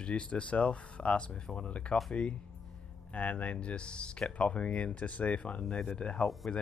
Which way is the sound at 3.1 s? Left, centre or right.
Left.